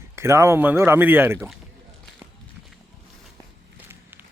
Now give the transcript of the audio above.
கிராமம் வந்து ஒரு அமைதியாக இருக்கும்.